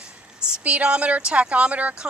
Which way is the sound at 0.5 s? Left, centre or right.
Centre.